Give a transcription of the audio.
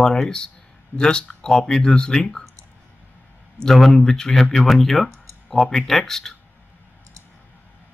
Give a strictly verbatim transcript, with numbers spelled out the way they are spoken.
R Is. Just copy this link, the one which we have given here, copy text.